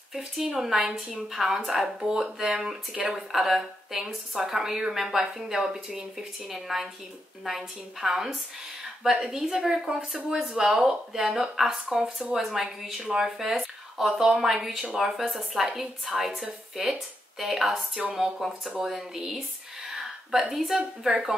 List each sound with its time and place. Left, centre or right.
0.1 s a woman's voice: centre
9.8 s a woman's voice: right
11.9 s a woman's voice: centre
19.9 s a sound: centre
20.5 s a woman's voice: centre